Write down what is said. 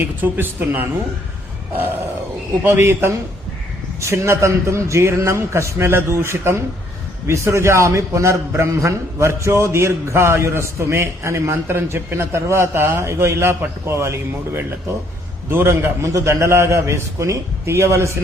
మీకు చూపిస్తున్నాను. ఉపవీతం చిన్నతంతుం జీర్ణం కష్మెల దూషితం విసృజామి పునర్బ్రహ్మన్ వర్చో దీర్ఘాయురస్తుమే అని మంత్రం చెప్పిన తర్వాత ఇగో ఇలా పట్టుకోవాలి. ఈ మూడు వేళ్లతో దూరంగా ముందు దండలాగా వేసుకుని తీయవలసిన.